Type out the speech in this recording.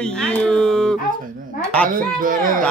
You.